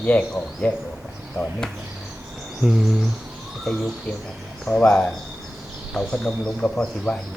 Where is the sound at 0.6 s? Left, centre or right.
Left.